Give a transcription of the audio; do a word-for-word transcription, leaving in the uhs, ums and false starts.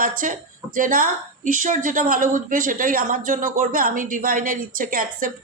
আছে যে না, ঈশ্বর যেটা ভালো বুঝবে সেটাই আমার জন্য করবে, আমি ডিভাইনের ইচ্ছেকে অ্যাকসেপ্ট।